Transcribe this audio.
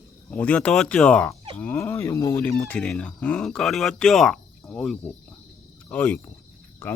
어디 갔다 왔죠? 이거 뭐 그리 못해 되냐? 까리 왔죠? 어이구, 어이구.